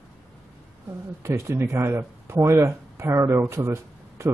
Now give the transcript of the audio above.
Test indicator pointer parallel to the